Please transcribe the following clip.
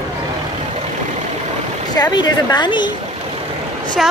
Shelby, there's a bunny.